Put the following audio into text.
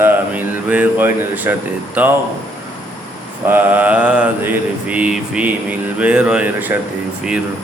মিলবে গয়নের সাথে তগ, ফা জের ফি, ফি মিলবে রয়ের সাথে ফির।